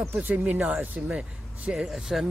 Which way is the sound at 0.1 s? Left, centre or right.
Right.